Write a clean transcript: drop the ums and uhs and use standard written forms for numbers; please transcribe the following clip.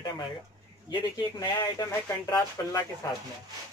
Item आएगा। ये देखिए एक नया आइटम है कंट्रास्ट पल्ला के साथ में।